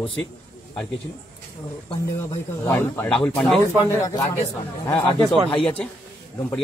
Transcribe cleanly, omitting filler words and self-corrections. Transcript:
কৌশিক, আর কে ছিল? রাহুল পান্ডে, হ্যাঁ, আর দুটো ভাই আছে।